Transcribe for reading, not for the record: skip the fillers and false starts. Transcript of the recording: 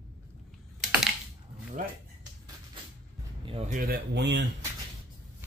All right. Y'all hear that wind?